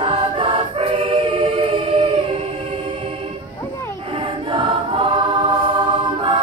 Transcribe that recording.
Of the free and the home.